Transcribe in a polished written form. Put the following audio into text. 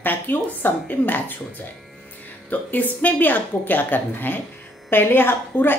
ताकि वो सम पे मैच हो जाए। तो इसमें भी आपको क्या करना है, पहले आप पूरा